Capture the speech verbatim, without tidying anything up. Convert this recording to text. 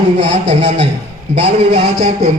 विवाह करणार नाही. बालविवाहाच्या कोणत्या